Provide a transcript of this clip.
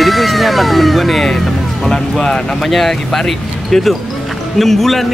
Jadi gue sini sama temen gue nih, temen sekolahan gue, namanya Gipari. Dia tuh 6 bulan.